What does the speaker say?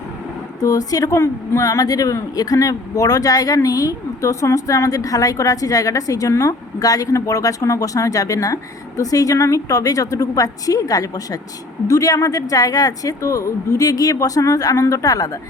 তো সেরকম আমাদের এখানে বড় জায়গা নেই, তো সমস্ত আমাদের ঢালাই করা আছে জায়গাটা, সেই জন্য গাছ এখানে বড় গাছ কোনো বসানো যাবে না। তো সেই জন্য আমি টবে যতটুকু পাচ্ছি গাছ বসাচ্ছি। দূরে আমাদের জায়গা আছে, তো দূরে গিয়ে বসানোর আনন্দটা আলাদা।